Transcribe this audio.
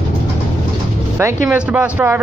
Thank you, Mr. Bus Driver.